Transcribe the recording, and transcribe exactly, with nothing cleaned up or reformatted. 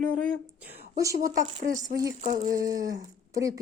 В общем, отак при своїх е, при.